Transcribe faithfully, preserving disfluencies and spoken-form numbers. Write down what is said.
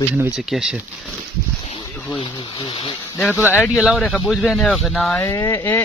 इसने विच कैश। होए होए होए। देखो तो आइडिया लाओ, रेखा बुझ भी नहीं ना। ए ए।